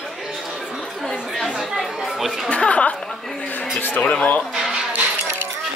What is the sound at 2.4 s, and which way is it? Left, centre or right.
Speech, left.